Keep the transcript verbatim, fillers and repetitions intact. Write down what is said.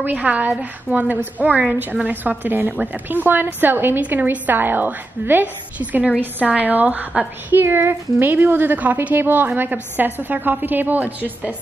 We had one that was orange and then I swapped it in with a pink one. So Amy's gonna restyle this. She's gonna restyle up here. Maybe we'll do the coffee table. I'm like obsessed with our coffee table. It's just this.